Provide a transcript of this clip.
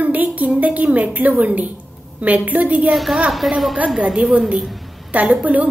నుండి కిందకి మెట్లు ఉండి, మెట్లు దిగాక అక్కడ ఒక గది ఉంది. తలుపులు.